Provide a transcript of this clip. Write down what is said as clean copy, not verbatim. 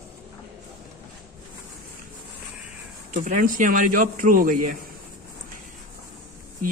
तो फ्रेंड्स ये हमारी जॉब ट्रू हो गई है।